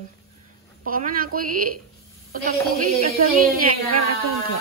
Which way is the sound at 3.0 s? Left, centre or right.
Right.